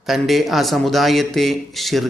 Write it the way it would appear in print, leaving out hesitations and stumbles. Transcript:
തന്റെ ആ സമുദായത്തെ.